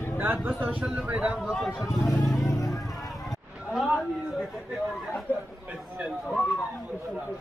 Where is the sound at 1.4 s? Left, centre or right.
Centre.